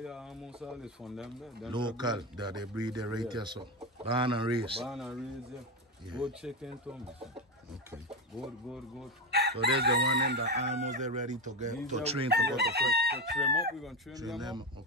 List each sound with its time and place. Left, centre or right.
0.0 s speech: centre
1.7 s speech: centre
4.8 s speech: centre
6.1 s speech: centre
9.3 s crowing: right
12.3 s crowing: right
13.4 s speech: centre